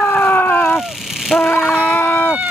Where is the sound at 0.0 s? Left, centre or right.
Left.